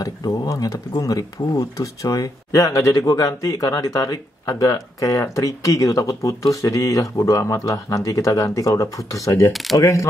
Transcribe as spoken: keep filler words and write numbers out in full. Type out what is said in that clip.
Tarik doang ya, tapi gue ngeri putus coy. Ya nggak jadi gue ganti karena ditarik agak kayak tricky gitu, takut putus. Jadi ya bodo amat lah, nanti kita ganti kalau udah putus aja. Oke.